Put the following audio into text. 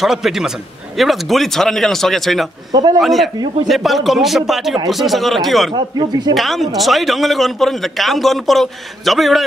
सडक पेटीमा छन्, एउटा गोली छर्रा निकाल्न सकेको छैन। अनि नेपाल कम्युनिस्ट पार्टीको प्रशंसा गरेर के गर्नु? काम सही ढङ्गले गर्नु पर्यो नि त, काम गर्नु पर्यो। जब एउटा।